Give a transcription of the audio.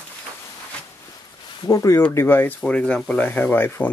Go to your device. For example, I have iPhone.